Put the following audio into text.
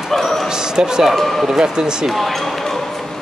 Steps out, but the ref didn't see.